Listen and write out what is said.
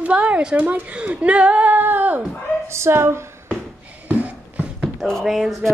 Virus. And I'm like, no! So, those Vans.